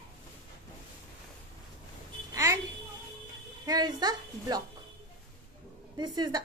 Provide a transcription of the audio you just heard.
And here is the block. This is the